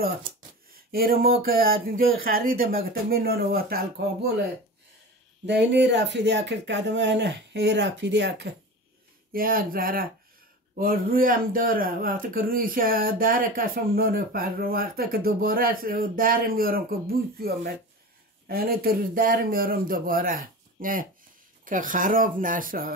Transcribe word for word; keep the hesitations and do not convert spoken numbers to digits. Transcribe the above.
این ما که از اینجا خریدم که می نان وطل کابل دینی را فیدیه که کردم، اینه ای را فیدیه که یک ذره و روی هم داره. وقتی که رویش در کشم نان پر، وقتی که دوباره در میارم که بوش آمد، یعنی تو در میارم دوباره نه که خراب نشه.